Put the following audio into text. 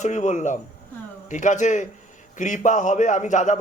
বললাম, ঠিক আছে? কৃপা হবে, আমি যা যা।